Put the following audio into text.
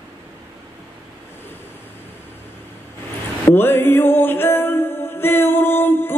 ويحذركم.